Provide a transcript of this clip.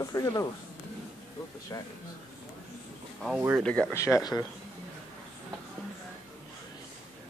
The freak are those? Those are Shaqs. I'm weird they got the Shaqs here.